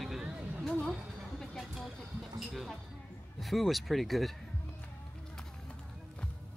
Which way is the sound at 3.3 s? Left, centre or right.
Centre.